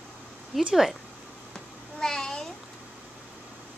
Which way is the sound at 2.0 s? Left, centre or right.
Centre.